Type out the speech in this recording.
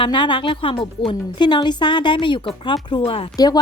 ความน่ารักและความอบอุ่น ที่น้องลิซ่าได้มาอยู่กับครอบครัว เรียกว่า